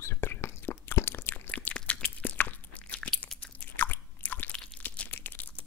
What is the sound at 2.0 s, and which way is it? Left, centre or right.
Crunch, left.